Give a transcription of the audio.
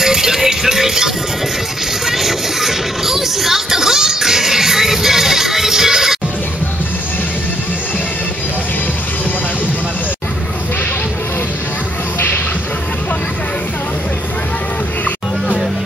Ooh, she's off the hook.